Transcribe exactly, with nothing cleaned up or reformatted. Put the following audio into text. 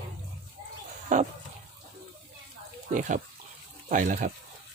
ครับ นี่ครับ ไปแล้วครับ